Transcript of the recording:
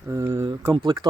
Комплектація.